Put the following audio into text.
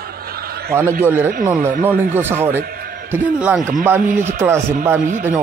Waaw, na jolli rek, noonu la, noonu lañ ko saxoo rek. Te ngeen lànk mbaam yi ne ci classe yi, mbaam yi dañoo.